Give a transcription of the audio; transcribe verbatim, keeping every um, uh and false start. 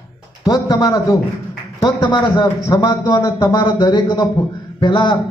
તો જ તમારા જો તો જ તમારા સમાજનો અને તમારા દરેકનો પહેલા.